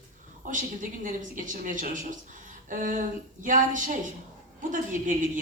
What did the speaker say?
O şekilde günlerimizi geçirmeye çalışıyoruz. Yani şey, bu da bir belli bir